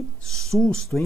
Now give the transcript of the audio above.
Susto, hein?